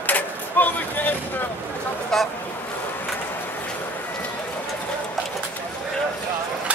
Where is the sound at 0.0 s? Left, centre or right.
Left.